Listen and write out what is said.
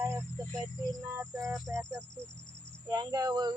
பற்றி என்னத்த பேசுறது? எங்க?